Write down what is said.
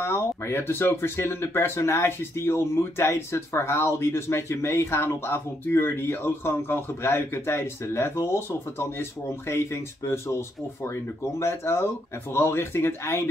Maar je hebt dus ook verschillende personages die je ontmoet tijdens het verhaal, die dus met je meegaan op avontuur, die je ook gewoon kan gebruiken tijdens de levels. Of het dan is voor omgevingspuzzels of voor in de combat ook. En vooral richting het einde.